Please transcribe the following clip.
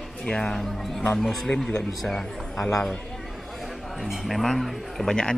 Yang non muslim juga bisa halal. Memang kebanyakan.